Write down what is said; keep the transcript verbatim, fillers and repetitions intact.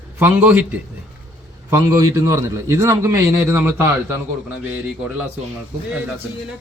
ഫംഗോ hit ഫംഗോ hit എന്ന് പറഞ്ഞിട്ടുള്ളത്. ഇത് നമുക്ക് മെയിനായിട്ട് നമ്മൾ താഴ്ത്താണ് കൊടുക്കുന്നത്, വേരിക്കോടുള്ള അസുഖങ്ങൾക്കും എല്ലാത്തിനും.